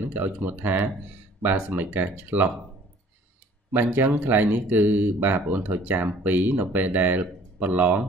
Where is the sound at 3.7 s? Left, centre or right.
Right.